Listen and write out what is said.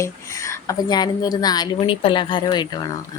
അപ്പം ഞാനിന്നൊരു 4 മണി പലഹാരമായിട്ട് വേണം.